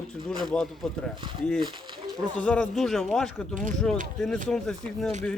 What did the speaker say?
Дуже багато потреб. І просто зараз дуже важко, тому що ти не сонце всіх не обігрієш.